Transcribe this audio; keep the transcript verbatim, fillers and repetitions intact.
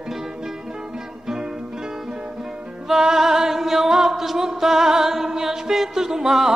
Venham altas montanhas, ventos do mar.